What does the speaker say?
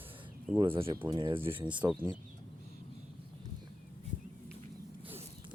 W ogóle za ciepło nie jest, 10 stopni.